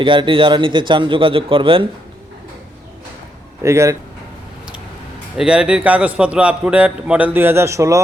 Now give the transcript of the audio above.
এই গাড়িটি যারা নিতে চান যোগাযোগ করবেন। এই গাড়িটির কাগজপত্র up to date, model 2016।